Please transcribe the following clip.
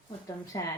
మొత్తం శారీ.